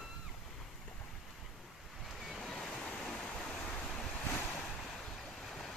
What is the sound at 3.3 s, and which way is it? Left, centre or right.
Waves, left.